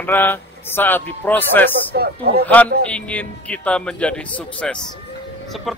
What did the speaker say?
Karena saat diproses, Tuhan ingin kita menjadi sukses. Seperti